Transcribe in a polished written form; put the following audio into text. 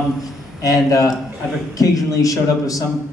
And I've occasionally showed up with some